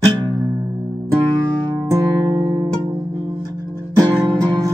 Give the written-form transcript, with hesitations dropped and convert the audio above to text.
(no speech)